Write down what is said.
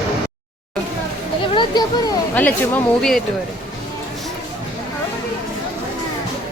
അല്ല, ചുമ്മാ മൂവ് ചെയ്തിട്ട് പോരെ.